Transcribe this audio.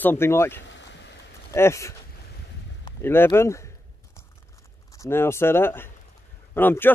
Something like F11 now set at, and I'm just